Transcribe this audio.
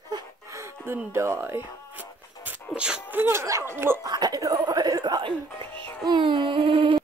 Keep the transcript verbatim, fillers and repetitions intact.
Then die. Mm.